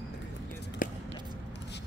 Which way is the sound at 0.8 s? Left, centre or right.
Left.